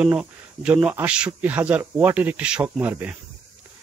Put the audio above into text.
জন্য 68,000 ওয়াটের একটি শক মারবে।